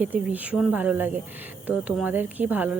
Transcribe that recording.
খেতে ভীষণ ভালো লাগে। তো তোমাদের কি ভালো?